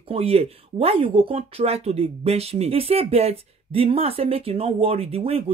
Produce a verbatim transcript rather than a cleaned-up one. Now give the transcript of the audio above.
Come here, why you go come try to dey bench me? He say, but the man say make you not worry, the way you go.